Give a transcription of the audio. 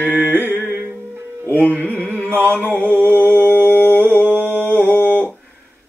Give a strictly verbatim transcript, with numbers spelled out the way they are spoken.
女の。